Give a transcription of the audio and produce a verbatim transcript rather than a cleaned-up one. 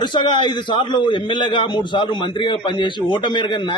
వరుసగా ఐదు సార్లు ఎమ్మెల్యేగా, మూడు సార్లు మంత్రిగా పనిచేసి ఓటమెరగని.